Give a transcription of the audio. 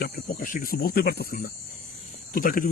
আপনি প্রকাশ্যে কিছু বলতে পারতেছেন না, তো তাকে যদি